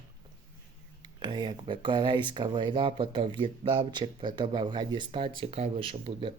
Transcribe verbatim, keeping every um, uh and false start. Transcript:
Якби Корейська війна, потім В'єтнамчик, потім Афганістан. Цікаво, що буде.